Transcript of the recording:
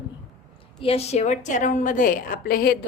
या शेवटच्या राऊंडमध्ये आपले हे.